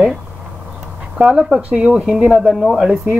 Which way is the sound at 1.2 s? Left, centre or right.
Centre.